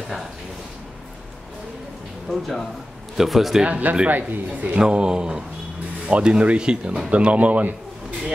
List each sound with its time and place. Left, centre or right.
2.2 s a man's voice: centre
3.6 s speech: right
4.1 s speech: right
4.7 s speech: centre